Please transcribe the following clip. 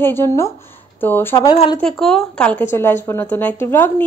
সেই জন্য। তো সবাই ভালো থেকো, কালকে চলে আসবো নতুন একটি ব্লগ নিয়ে।